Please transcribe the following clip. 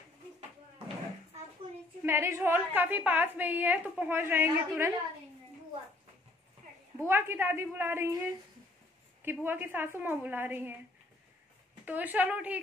Marriage hall काफ़ी पास में ही है, तो पहुंच जाएंगे तुरंत। बुआ की दादी बुला रही हैं कि बुआ की सासू माँ बुला रही हैं, तो चलो ठीक।